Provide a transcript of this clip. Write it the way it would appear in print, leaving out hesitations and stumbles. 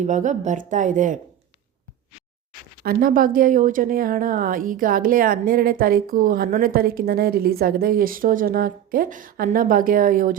ಇವಾಗ ಬರ್ತಾ ಇದೆ. ಅನ್ನಭಾಗ್ಯ ಯೋಜನೆಯ ಹಣ ಈಗಾಗಲೇ 12ನೇ ತಾರೀಕು, 11ನೇ ತಾರೀಕಿಂದನೇ ರಿಲೀಸ್ ಆಗಿದೆ. ಎಷ್ಟೋ ಜನಕ್ಕೆ ಅನ್ನಭಾಗ್ಯ ಯೋಜನೆ.